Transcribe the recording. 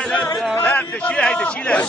لا بدي اشيلها، هيدي شيلها.